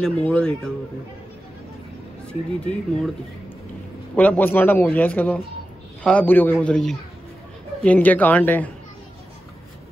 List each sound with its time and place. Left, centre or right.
0.0 s a man's voice: centre
2.2 s a man's voice: centre
4.1 s a man's voice: centre